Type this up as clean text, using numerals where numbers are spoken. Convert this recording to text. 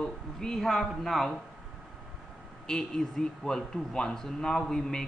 We have now a is equal to 1. So now we make